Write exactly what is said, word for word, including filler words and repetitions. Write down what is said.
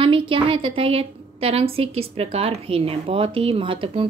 Tsunami क्या है तथा यह तरंग से किस प्रकार भिन्न है? बहुत ही महत्वपूर्ण।